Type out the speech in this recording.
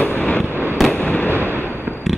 (no speech)